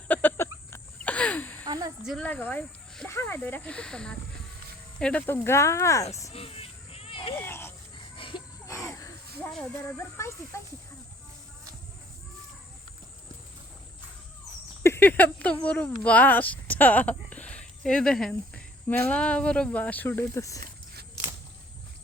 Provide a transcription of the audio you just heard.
অনাস joule লাগে ভাই, এটা হালাই দইরা খাইতে তো না। এটা তো গাছ। দাঁড়াও দাঁড়াও দাঁড়াও, পাইছি পাইছি, খারাপ। এত বড় বাঁশটা, এই দেখেন মেলা বড় বাঁশ উঠেতেছে।